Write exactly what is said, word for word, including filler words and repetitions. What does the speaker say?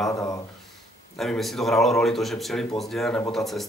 A nevím, jestli to hrálo roli to, že přijeli pozdě, nebo ta cesta.